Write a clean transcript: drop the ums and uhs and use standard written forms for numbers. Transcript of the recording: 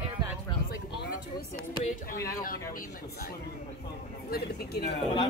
Airbags route. It's like on the 206 bridge on the mainland side. Like at the beginning.